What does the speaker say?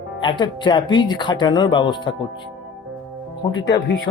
একটা ট্র্যাপিজ খাটানোর ব্যবস্থা করছি। খুঁটিটা ভীষণ।